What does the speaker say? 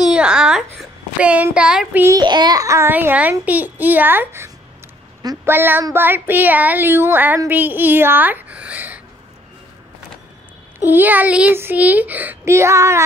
E R, painter, P A I N T E R, plumber, P L U M B E R, E L E C T R.